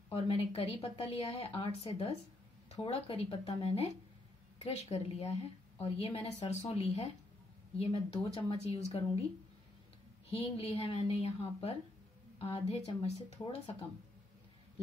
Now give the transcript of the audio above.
और मैंने करी पत्ता लिया है 8 से 10, थोड़ा करी पत्ता मैंने क्रश कर लिया है। और ये मैंने सरसों ली है, ये मैं 2 चम्मच यूज़ करूँगी। हींग ली है मैंने यहाँ पर आधे चम्मच से थोड़ा सा कम।